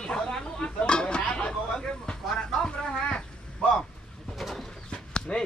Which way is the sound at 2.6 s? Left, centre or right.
Centre.